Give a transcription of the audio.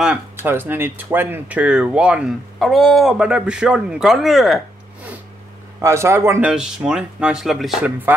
Right, so it's nearly 21. Hello, my name's Sean Connery. Right, so I had one of those this morning. Nice, lovely, slim fat.